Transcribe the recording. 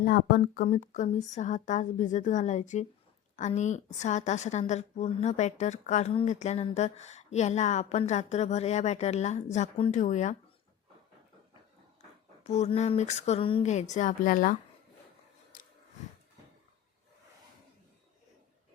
याला आपण कमीत कमी 6 तास भिजत घालायची आणि 6 तासानंतर पूर्ण बॅटर काढून घेतल्यानंतर याला आपण रात्रभर या बॅटरला झाकून ठेवूया. पूर्ण मिक्स करून घ्यायचं आपल्याला.